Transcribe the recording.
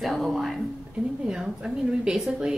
Down the line. Anything else? I mean, we basically